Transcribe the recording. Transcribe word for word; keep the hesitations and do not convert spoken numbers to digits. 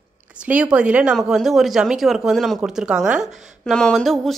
Sleeve பகுதியில் நமக்கு வந்து ஒரு ஜமிக்கி ஒர்க் வந்து நமக்கு கொடுத்துருக்காங்க. நம்ம வந்து ஊசி.